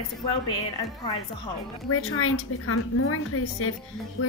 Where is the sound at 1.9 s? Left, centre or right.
Left.